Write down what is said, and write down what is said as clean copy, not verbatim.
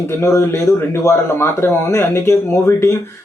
ఎన్నో రోజులు లేదు, 2 వారాలు మాత్రమే ఉంది. అందుకే మూవీ టీం